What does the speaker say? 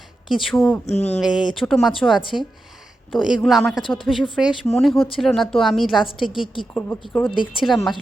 কিছু ছোটো মাছও আছে। তো এগুলো আমার কাছে অত বেশি ফ্রেশ মনে হচ্ছিল না। তো আমি লাস্টে গিয়ে কী করবো কী করবো দেখছিলাম।